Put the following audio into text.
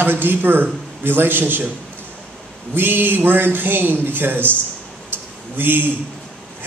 A deeper relationship. We were in pain because we